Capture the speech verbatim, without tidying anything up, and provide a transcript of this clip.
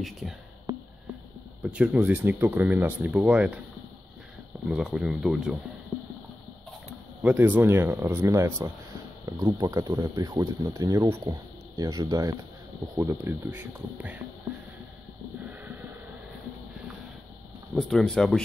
Подчеркну, здесь никто кроме нас не бывает. Вот мы заходим в додзё. В этой зоне разминается группа, которая приходит на тренировку и ожидает ухода предыдущей группы. Мы строимся обычно.